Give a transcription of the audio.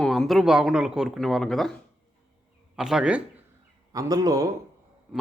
అందరూ బాగుండాలని కోరుకునే వాళ్ళం కదా. అట్లాగే అందరిలో.